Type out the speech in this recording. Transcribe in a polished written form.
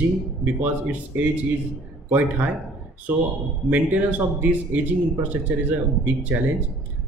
Because its age is quite high. So maintenance of this aging infrastructure is a big challenge.